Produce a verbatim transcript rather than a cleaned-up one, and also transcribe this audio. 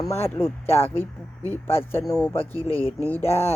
มารถหลุดจากวิปัสสนูปกิเลสนี้ได้